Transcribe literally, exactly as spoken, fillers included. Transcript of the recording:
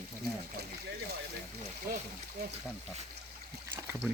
ด้วยขอบคุณท่านครับ ขอบคุณ